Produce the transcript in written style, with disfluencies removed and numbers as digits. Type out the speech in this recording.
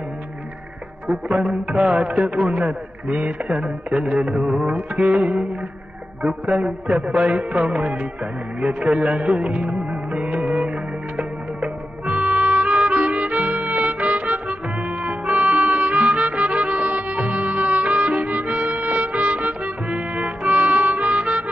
උපන් කාට වුණත් මේ චංචල ලෝකේ දුකයි සැපයි පමණි තනියට ළඟ ඉන්නේ.